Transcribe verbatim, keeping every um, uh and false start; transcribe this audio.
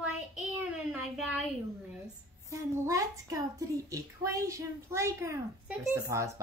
I am and my value is. Then let's go to the equation playground. Press the So this pause button.